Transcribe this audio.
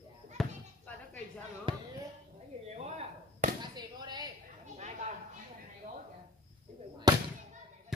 Nó kỳ sao nữa? Nhiều quá. Ra xì vô đi. 2-0.